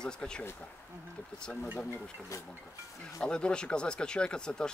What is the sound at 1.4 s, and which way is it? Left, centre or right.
Speech, centre.